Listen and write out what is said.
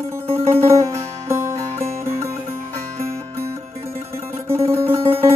(no speech)